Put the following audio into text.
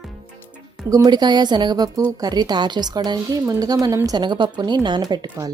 గుమ్మడికాయ శనగపప్పు కర్రీ తయారు చేసుకోవడానికి ముందుగా మనం శనగపప్పుని నానబెట్టుకోవాలి.